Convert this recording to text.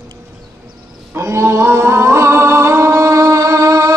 الله.